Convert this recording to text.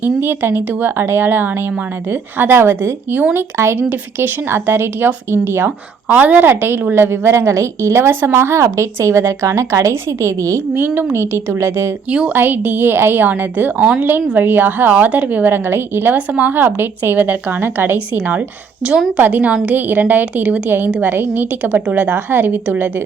இந்திய தனித்துவ அடையாள ஆணையமானது, அதாவது Unique Identification Authority of India, Aadhaar அட்டையில் உள்ள விவரங்களை இலவசமாக அப்டேட் செய்வதற்கான கடைசி தேதியை மீண்டும் நீட்டித்துள்ளது. UIDAI ஆனது ஆன்லைன் வழியாக ஆதார் விவரங்களை இலவசமாக அப்டேட் செய்வதற்கான கடைசி நாள் ஜூன் 14, 2025 வரை நீட்டிக்கப்பட்டுள்ளதாக அறிவித்துள்ளது.